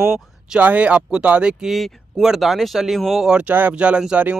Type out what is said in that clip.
हो, चाहे आपको बता दें कि कुंवर दानिश अली हो और चाहे अफजाल अंसारी हो।